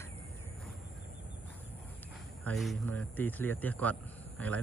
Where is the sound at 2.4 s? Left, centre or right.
Centre.